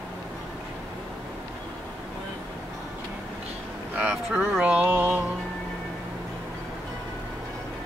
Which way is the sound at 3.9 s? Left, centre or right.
Centre.